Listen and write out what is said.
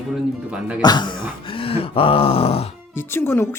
브로님도 만나게 됐네요. 아, 이 친구는 혹시